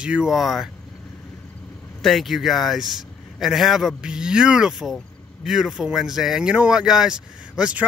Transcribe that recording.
You are. Thank you guys. And have a beautiful, beautiful Wednesday. And you know what, guys? Let's try.